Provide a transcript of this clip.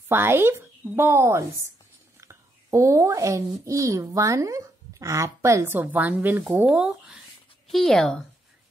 5 balls. O-N-E, 1 apple. So 1 will go here.